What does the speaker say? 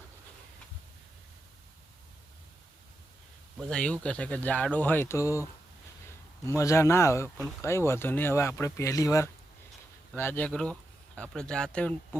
બધા એવું કહે છે કે જાડો હોય તો મજા ના આવે, પણ કંઈ વાંધો નહીં. હવે આપણે પહેલી વાર રાજગરો આપણે જાતે.